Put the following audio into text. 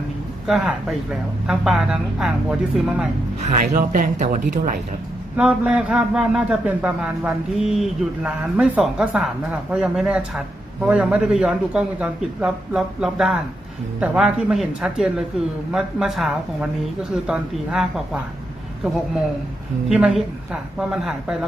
นี้ก็หายไปอีกแล้ว ทั้งปลาทั้งอ่างบัวที่ซื้อมาใหม่ หายรอบแรกแต่วันที่เท่าไหร่ครับ รอบแรกคาดว่าน่าจะเป็นประมาณวันที่หยุดร้านไม่2ก็3นะครับเพราะยังไม่แน่ชัด เพราะว่ายังไม่ได้ไปย้อนดูกล้องวงจรปิดรอบด้าน แต่ว่าที่มาเห็นชัดเจนเลยคือเมื่อเช้าของวันนี้ก็คือตอนตี 5กว่าๆเกือบ6 โมงที่มาเห็นค่ะ ว่ามันหายไปแล้ว